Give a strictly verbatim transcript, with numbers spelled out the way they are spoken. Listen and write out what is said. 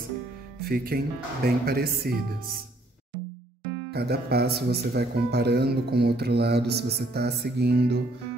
fiquem bem parecidas. Cada passo você vai comparando com o outro lado, se você tá seguindo.